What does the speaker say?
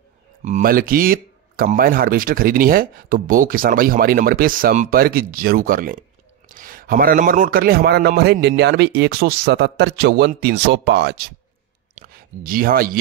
Malkit combine harvester खरीदनी है तो वो किसान भाई हमारे नंबर पे संपर्क जरूर कर लें। हमारा नंबर नोट कर लें, हमारा नंबर है 9917754305। जी हाँ, ये।